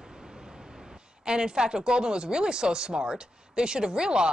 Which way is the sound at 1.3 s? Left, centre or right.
Right.